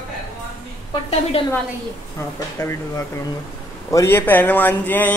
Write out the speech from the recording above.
पट्टा भी डलवा लाइए। हाँ पट्टा भी डलवा कर लाऊंगा। और ये पहलवान जी हैं।